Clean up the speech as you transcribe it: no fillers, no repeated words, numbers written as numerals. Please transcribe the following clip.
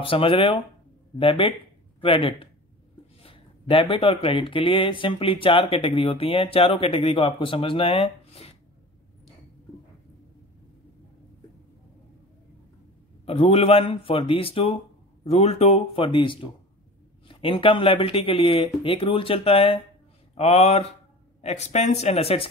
आप समझ रहे हो? Debit credit, debit और क्रेडिट के लिए सिंपली चार कैटेगरी होती हैं, चारों कैटेगरी को आपको समझना है। Rule 1 for these two, rule 2 for these two. Income liability के लिए एक रूल चलता है और expense and assets.